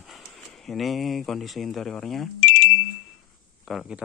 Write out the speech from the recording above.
Ini kondisi interiornya. Kalau kita